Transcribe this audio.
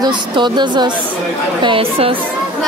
Todas as peças.